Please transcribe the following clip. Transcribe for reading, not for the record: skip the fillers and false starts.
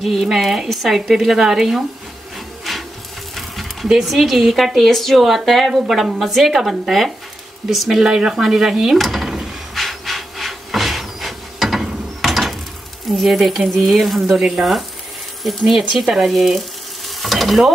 घी मैं इस साइड पे भी लगा रही हूँ। देसी घी का टेस्ट जो आता है वो बड़ा मज़े का बनता है। बिस्मिल्लाहिर्रहमानिर्रहीम। ये देखें जी, अल्हम्दुलिल्लाह इतनी अच्छी तरह ये लो।